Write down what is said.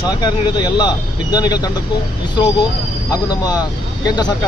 ಸಹಕಾರ ನೀಡಿದ ಎಲ್ಲ ವಿಜ್ಞಾನಿಗಳ ತಂಡಕ್ಕೂ, ಇಸ್ರೋಗೂ ಹಾಗೂ ನಮ್ಮ ಕೇಂದ್ರ ಸರ್ಕಾರ.